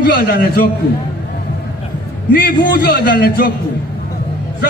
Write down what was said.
Ju azanü jokpu. Ni phung ju azanü jokpu.